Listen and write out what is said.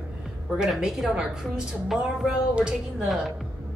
We're gonna make it on our cruise tomorrow. We're taking the